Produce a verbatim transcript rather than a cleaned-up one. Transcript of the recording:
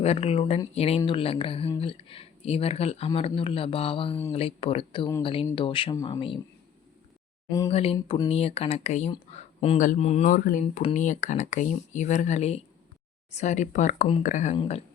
இவர்களுடன் இணைந்துள்ள கிரகங்கள், இவர்கள் அமர்ந்துள்ள பாவகங்களைப் பொறுத்து உங்களின் தோஷம் அமையும். உங்களின் புண்ணிய கணக்கையும் உங்கள் முன்னோர்களின் புண்ணிய கணக்கையும் இவர்களே சரிபார்க்கும் கிரகங்கள்.